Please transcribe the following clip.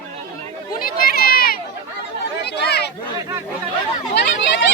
উনি করে। উনি করে। বলে নিয়েছি।